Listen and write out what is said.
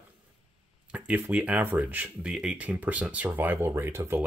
If we average the 18% survival rate of the